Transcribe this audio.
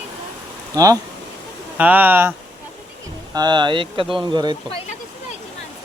हा हा हा, एक का दोन घर आहेत फक्त. पहिला कशी जायची माणसं?